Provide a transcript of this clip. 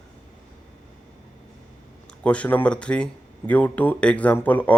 Question number 3. Give two example.